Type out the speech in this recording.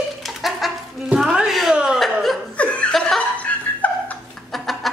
Nadia.